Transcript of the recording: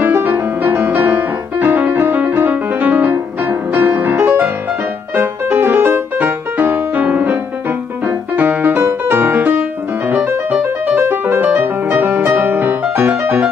(no speech)